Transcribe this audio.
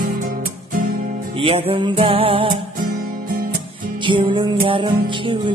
Yadımda, kewliń yarım kewil.